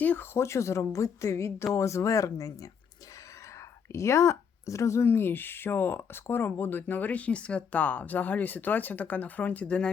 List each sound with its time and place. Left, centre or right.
0.0 s speech: left
0.3 s speech: left
3.9 s speech: left; by 9.9 s centre